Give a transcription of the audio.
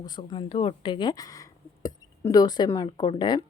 ಮುಗಿಸ್ಕೊಂಬಂದು ಒಟ್ಟಿಗೆ ದೋಸೆ ಮಾಡಿಕೊಂಡೆ.